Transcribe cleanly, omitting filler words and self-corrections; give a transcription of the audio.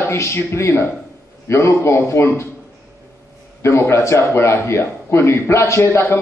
Disciplină. Eu nu confund democrația cu anarhia. Cui nu-i place, dacă